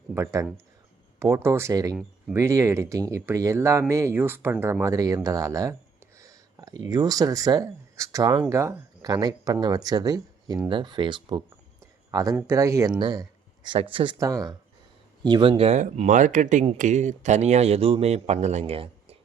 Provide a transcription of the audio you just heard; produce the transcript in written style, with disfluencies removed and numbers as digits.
Button, photo sharing, video editing இப்படி எல்லாமே use பண்ணுற மாதிரி இருந்ததால் யூசர்ஸை ஸ்ட்ராங்காக கனெக்ட் பண்ண வச்சது இந்த ஃபேஸ்புக். அதன் பிறகு என்ன, சக்ஸஸ் தான். இவங்க மார்க்கெட்டிங்க்கு தனியாக எதுவுமே பண்ணலைங்க.